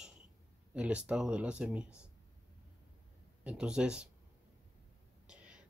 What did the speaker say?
El estado de las semillas. Entonces,